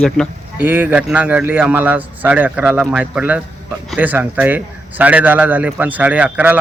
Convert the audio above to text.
घटना? ही घटना घडली, आम्हाला 11:30ला माहीत पडलं. ते सांगताय 10:30ला झाले, पण 11:30ला.